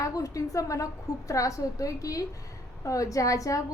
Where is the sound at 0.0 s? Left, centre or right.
Left.